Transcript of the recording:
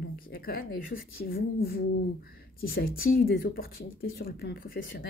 Donc il y a quand même des choses qui s'activent, des opportunités sur le plan professionnel.